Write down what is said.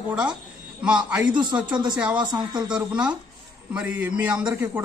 కూడా మా 5 స్వచ్ఛంద సేవా సంస్థల తరపున మరి మీ అందరికీ కూడా.